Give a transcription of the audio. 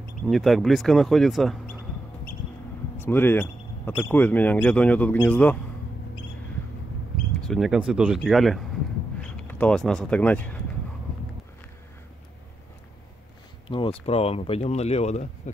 Не так близко находится. Смотрите, атакует меня. Где-то у него тут гнездо. Сегодня концы тоже тягали. Пыталась нас отогнать. Ну вот справа мы пойдем налево, да?